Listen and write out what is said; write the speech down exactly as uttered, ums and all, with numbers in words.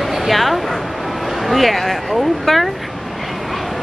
Y'all, we are at Uber.